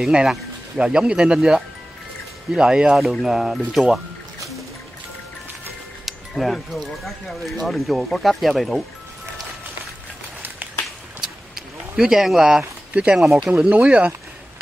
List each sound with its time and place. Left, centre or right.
0.0 s speech: centre
6.0 s speech: centre
11.1 s a sound: centre
12.9 s speech: centre
13.2 s speech: centre
13.5 s speech: right